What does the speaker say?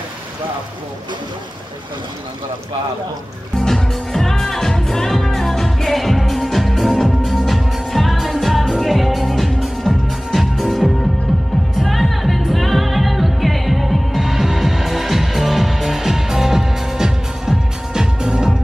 Babbo. E continua ancora babbo. Time and time again. Time and time again. Time and time again.